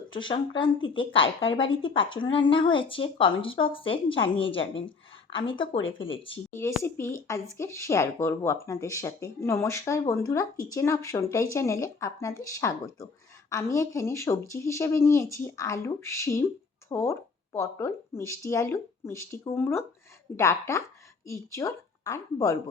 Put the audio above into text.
চৈত্র সংক্রান্তিতে কার কার বাড়িতে পাঁচন রান্না হয়েছে কমেন্টস বক্সে জানিয়ে যাবেন। আমি তো করে ফেলেছি। এই রেসিপি আজকে শেয়ার করব আপনাদের সাথে। নমস্কার বন্ধুরা, কিচেন অপশনটাই চ্যানেলে আপনাদের স্বাগত। আমি এখানে সবজি হিসেবে নিয়েছি আলু, শিম, থোর, পটল, মিষ্টি আলু, মিষ্টি কুমড়ো, ডাঁটা, ইঁচড় আর বরবটি।